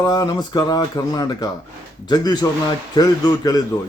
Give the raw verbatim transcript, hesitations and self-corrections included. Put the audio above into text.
ನಮಸ್ಕಾರ ಕರ್ನಾಟಕ. ಜಗದೀಶ್ ಅವ್ರನ್ನ ಕೇಳಿದ್ದು ಕೇಳಿದ್ದು.